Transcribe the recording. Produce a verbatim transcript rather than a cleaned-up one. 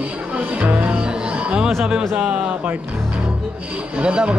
Uh, ano masabi mo sa party? Maganda, maganda.